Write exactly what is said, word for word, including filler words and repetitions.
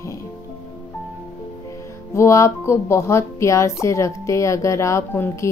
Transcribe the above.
हैं। वो आपको बहुत प्यार से रखते अगर आप उनकी।